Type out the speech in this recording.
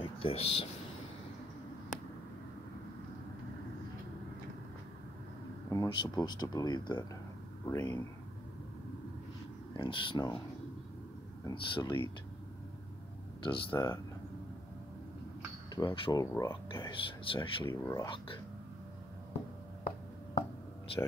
Like this. And we're supposed to believe that rain and snow and sleet does that to actual rock, guys. It's actually rock. It's